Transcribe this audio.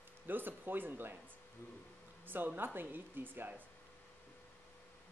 Those are poison glands. Ooh. So nothing eats these guys.